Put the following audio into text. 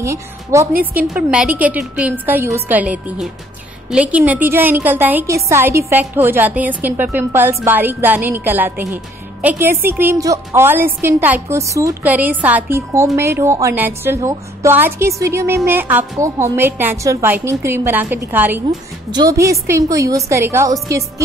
हैं वो अपनी स्किन पर मेडिकेटेड क्रीम्स का यूज कर लेती हैं, लेकिन नतीजा ये निकलता है कि साइड इफेक्ट हो जाते हैं, स्किन पर पिंपल्स, बारीक दाने निकल आते हैं। एक ऐसी क्रीम जो all skin type को सूट करे, साथ ही होममेड हो और नेचुरल हो। तो आज की इस वीडियो में मैं आपको homemade natural whitening cream बनाकर दिखा रही हूँ। जो भी इस क्रीम को यूज करेगा उसकी स्किन